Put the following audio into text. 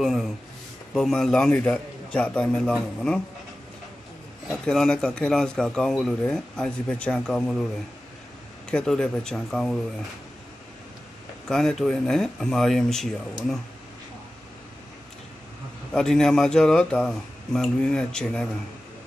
ပုံမှန်လောင်းနေတဲ့ကြအတိုင်းပဲလောင်းမယ်ပေါ့နော်။ခဲလောင်းနဲ့ကခဲလောင်းကကောင်းဖို့လိုတယ်။ IC ဘက်ချမ်းကောင်းဖို့လိုတယ်။ခဲတော့တဲ့ဘက်ချမ်းကောင်းဖို့လိုတယ်။ကားနဲ့တို့ရင်လည်းအမှားရင်မရှိရဘူးပေါ့နော်။အဲဒီနေရာမှာကျတော့ဒါမန်လူနဲ့ချိန်လိုက်ပါ။